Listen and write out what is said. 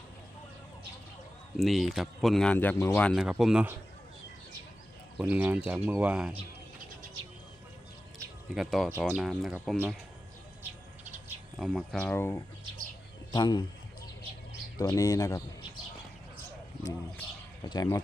นี่ครับผลงานจากเมื่อวานนะครับผมเนาะ ผลงานจากเมื่อวาน นี่ก็ต่อน้ำนะครับผมเนาะ เอามาเข้า ทั้ง ตัวนี้นะครับ นี่ก็ใช้มอ